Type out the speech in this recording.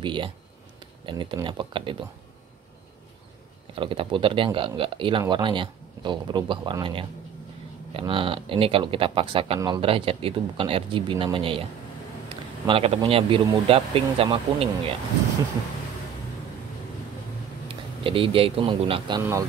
Ya, dan hitamnya pekat itu. Kalau kita putar dia nggak hilang warnanya, tuh berubah warnanya. Karena ini kalau kita paksakan 0 derajat itu bukan RGB namanya ya, malah ketemunya biru muda, pink sama kuning ya. Jadi dia itu menggunakan 0.